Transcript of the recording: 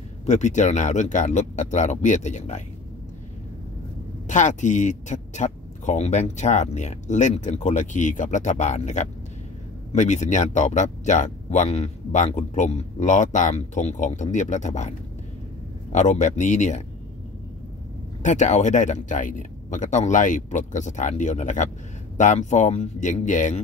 เพื่อพิจารณาเรื่องการลดอัตราดอกเบี้ยแต่อย่างใด ท่าทีชัดๆของแบงก์ชาติเนี่ยเล่นกันคนละคีย์กับรัฐบาลนะครับ ไม่มีสัญญาณตอบรับจากวังบางขุนพรหมล้อตามธงของทำเนียบรัฐบาล อารมณ์แบบนี้เนี่ย ถ้าจะเอาให้ได้ดั่งใจเนี่ยมันก็ต้องไล่ปลดกันสถานเดียวนั่นแหละครับ ตามฟอร์มแหยง